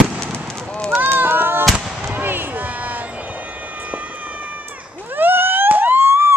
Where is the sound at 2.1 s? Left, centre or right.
Right.